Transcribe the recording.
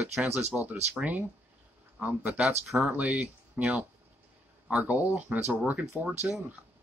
It translates well to the screen. But that's currently, our goal, and that's what we're working forward to.